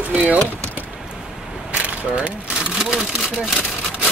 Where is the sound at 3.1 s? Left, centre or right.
Centre.